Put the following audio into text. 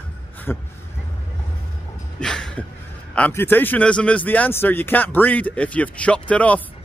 Amputationism is the answer. You can't breed if you've chopped it off.